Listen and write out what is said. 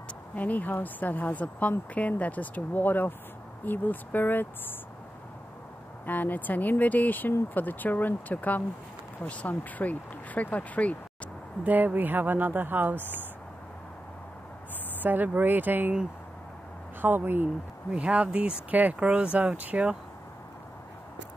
Any house that has a pumpkin, that is to ward off evil spirits. And it's an invitation for the children to come for some treat, trick or treat. There we have another house celebrating Halloween. We have these scarecrows out here.